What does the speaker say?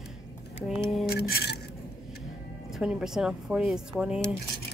Green. 20% off 40 is 20.